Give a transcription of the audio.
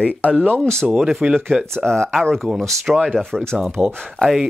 A longsword, if we look at Aragorn or Strider, for example, a